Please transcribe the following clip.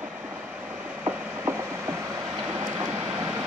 (no speech)